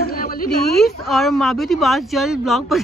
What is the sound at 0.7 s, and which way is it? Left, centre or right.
Speech, centre.